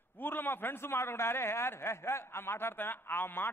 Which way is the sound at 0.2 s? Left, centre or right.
Left.